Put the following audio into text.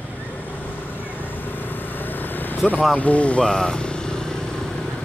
Rất hoang vu và.